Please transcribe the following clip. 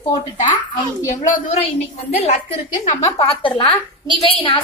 போட்டுட்டா. அவளுக்கு எவ்வளவு தூரம் இன்னைக்கு வந்து லக் இருக்கு நம்ம பாத்துரலாம். நீ வை, நான்.